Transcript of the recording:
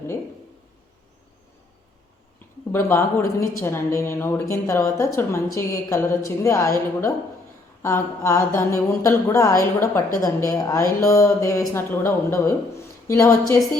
ఇప్పుడు బాగా ఉడికినిచ్చానండి నేను. ఉడికిన తర్వాత చూడు మంచి కలర్ వచ్చింది. ఆయిల్ కూడా దాన్ని ఉంటలు కూడా ఆయిల్ కూడా పట్టదండి. ఆయిల్లో దేవేసినట్లు కూడా ఉండవు. ఇలా వచ్చేసి.